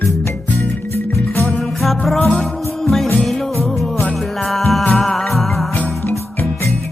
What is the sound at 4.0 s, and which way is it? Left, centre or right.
Music, left.